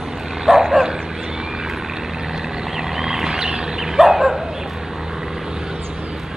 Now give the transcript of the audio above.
(no speech)